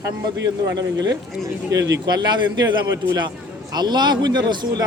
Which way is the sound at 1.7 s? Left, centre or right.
Right.